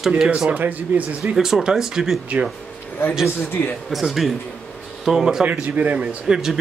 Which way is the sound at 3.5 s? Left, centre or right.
Left.